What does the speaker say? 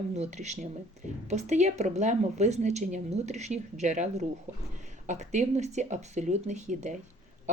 Внутрішніми. Постає проблема визначення внутрішніх джерел руху, активності абсолютних ідей.